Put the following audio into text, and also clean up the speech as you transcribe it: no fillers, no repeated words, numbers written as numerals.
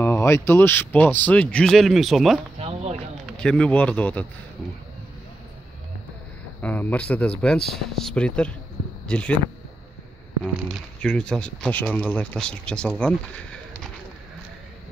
Айтылыш баасы 150 000 сом, а? Кеми бар, кеми бар. Кеми бар деп атат. Mercedes Benz Sprinter Delfin, жүргүнчү ташыганга ылайыкташтырып жасалган.